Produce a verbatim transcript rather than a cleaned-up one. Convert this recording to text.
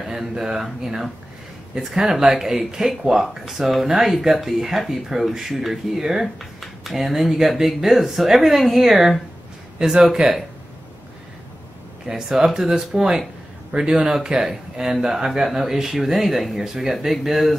And, uh, you know, it's kind of like a cakewalk. So now you've got the Happy Pro Shooter here, and then you got BigBiz. So everything here is okay. Okay, so up to this point, we're doing okay. And uh, I've got no issue with anything here. So we got BigBiz.